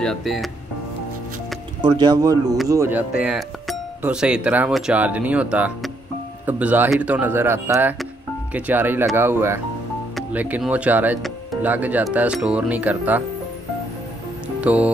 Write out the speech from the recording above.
जाते हैं और जब वो लूज़ हो जाते हैं तो सही तरह वो चार्ज नहीं होता। तो बज़ाहिर तो नज़र आता है कि चार्ज लगा हुआ है, लेकिन वो चार्ज लग जाता है, स्टोर नहीं करता। तो।